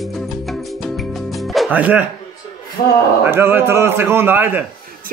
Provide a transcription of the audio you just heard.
Hajde. Hajde edhe 30 sekonda, hajde.